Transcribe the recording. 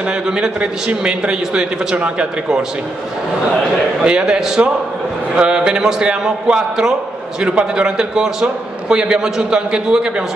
Gennaio 2013, mentre gli studenti facevano anche altri corsi. E adesso ve ne mostriamo 4 sviluppati durante il corso, poi abbiamo aggiunto anche due che abbiamo